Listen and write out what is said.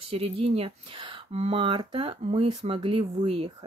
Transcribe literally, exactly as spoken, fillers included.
В середине марта мы смогли выехать.